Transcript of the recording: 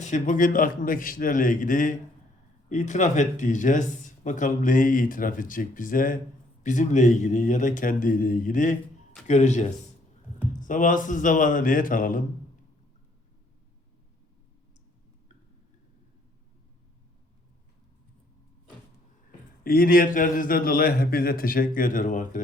Bugün aklımdaki kişilerle ilgili itiraf et diyeceğiz. Bakalım neyi itiraf edecek bize? Bizimle ilgili ya da kendiyle ilgili göreceğiz. Zamansız zamana niyet alalım. İyi niyetlerinizden dolayı hepinize teşekkür ediyorum arkadaşlar.